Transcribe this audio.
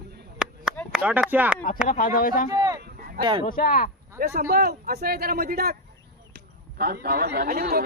Shot अक्षया. Akshara fast धावायचा. रोशा. ए संभव, असं आहे, त्याला मध्ये टाक. आणि.